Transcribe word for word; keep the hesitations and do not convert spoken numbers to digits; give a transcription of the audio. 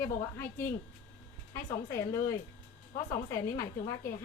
บอกว่าให้จริง ให้สองแสนเลย เพราะสองแสนนี้หมายถึงว่าแก